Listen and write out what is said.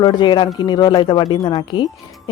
చేయడానికి ఇన్ని రోజులు అయితే పడింది నాకు.